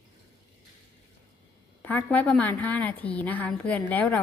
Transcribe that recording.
พักไว้ประมาณ 5 นาทีนะคะเพื่อนแล้วเรา